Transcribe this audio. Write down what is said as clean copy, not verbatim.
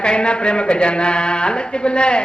కైనా ప్రేమ ఖజానా లచ్చిబులే.